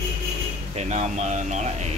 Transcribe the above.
Thể nào mà nó lại.